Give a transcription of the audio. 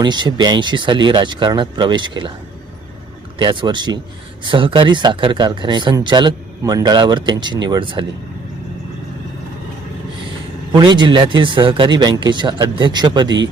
1982 साली राजकारणात प्रवेश केला. त्याच वर्षी सहकारी साखर कारखान्या संचालक मंडळावर त्यांची निवड झाली. पुणे जिल्ह्यातील सहकारी बँकेच्या अध्यक्षपदी.